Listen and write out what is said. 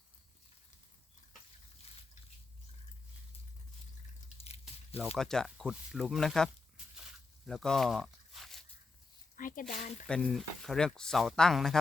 เราก็จะขุดหลุมนะครับ แล้วก็ ไม้กระดาน เป็นเขาเรียกเสาตั้งนะครับ